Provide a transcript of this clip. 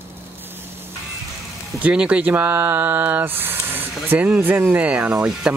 牛肉いきまーす。全然ね、行った。